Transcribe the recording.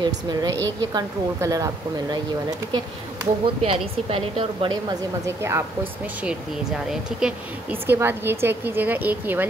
Shades मिल रहे हैं। एक ये कंट्रोल कलर आपको मिल रहा है ये वाला, ठीक है। बहुत प्यारी सी पैलेट है और बड़े मज़े मज़े के आपको इसमें शेड दिए जा रहे हैं, ठीक है। इसके बाद ये चेक कीजिएगा, एक ये वाली।